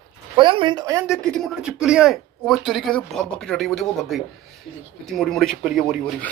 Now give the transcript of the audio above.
Ayan minute, Ayan देख कितनी मोटी छिपकलियां हैं। वो इस तरीके से भाग भाग के चढ़ रही है, वो देखो वो भाग गई। इतनी मोटी मोटी छिपकली है, वो रही।